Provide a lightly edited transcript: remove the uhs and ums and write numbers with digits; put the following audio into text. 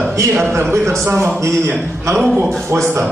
І Артем, ви так само, ні-ні-ні, на руку, ось так.